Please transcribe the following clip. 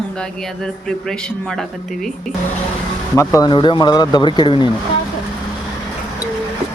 ಹಾಗಾಗಿ ಅದರ ಪ್ರಿಪ್ರೇಷನ್ ಮಾಡಾಕತ್ತೀವಿ. ಮತ್ತು ಅದನ್ನು ವಿಡಿಯೋ ಮಾಡಿದ್ರೆ ದಬ್ರಿ ಕೆಡವಿ ನೀನು.